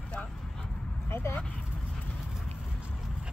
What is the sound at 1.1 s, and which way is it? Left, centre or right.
Speech, left.